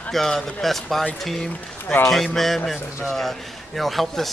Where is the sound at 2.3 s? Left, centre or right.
Centre.